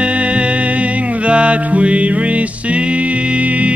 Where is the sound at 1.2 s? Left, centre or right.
Right.